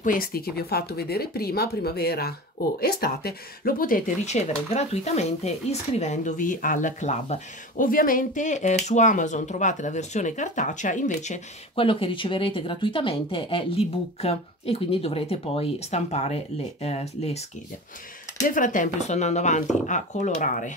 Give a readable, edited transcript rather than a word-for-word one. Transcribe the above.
Questi che vi ho fatto vedere prima, primavera o estate, lo potete ricevere gratuitamente iscrivendovi al club. Ovviamente su Amazon trovate la versione cartacea, invece quello che riceverete gratuitamente è l'ebook e quindi dovrete poi stampare le schede. Nel frattempo sto andando avanti a colorare.